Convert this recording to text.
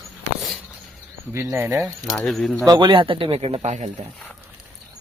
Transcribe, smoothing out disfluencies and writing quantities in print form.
Bill नाही ना? नाही, बिल नाही. बघोली हातात ठेव, इकडनं पाय घालता.